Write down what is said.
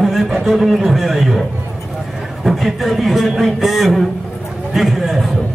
Para todo mundo ver aí, ó. O que tem de gente no enterro de Gerson.